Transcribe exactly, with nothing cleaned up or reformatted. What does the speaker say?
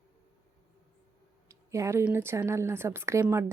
ಯಾರು ಇನ್ನೂ ಚಾನಲ್ನ ಸಬ್ಸ್ಕ್ರೈಬ್ ಮಾಡದೆ.